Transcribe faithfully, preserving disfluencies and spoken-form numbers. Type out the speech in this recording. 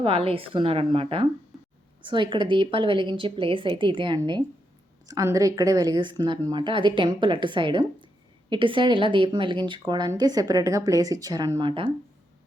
వాళ్ళే ఇస్తున్నారనమాట. సో ఇక్కడ దీపాలు వెలిగించే ప్లేస్ అయితే ఇదే అండి. అందరూ ఇక్కడే వెలిగిస్తున్నారనమాట. అది టెంపుల్ అటు సైడ్, ఇటు సైడ్ ఇలా దీపం వెలిగించుకోవడానికి సెపరేట్గా ప్లేస్ ఇచ్చారనమాట.